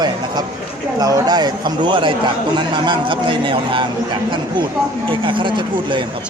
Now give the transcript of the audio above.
นะครับ เราได้ความรู้อะไรจากตรงนั้นมามั่งครับในแนวทางจากท่านทูตเอกอัครราชทูตเลยครับ